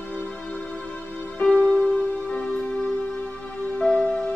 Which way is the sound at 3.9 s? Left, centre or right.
Centre.